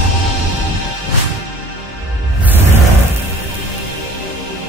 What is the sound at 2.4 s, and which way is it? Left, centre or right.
Music, right.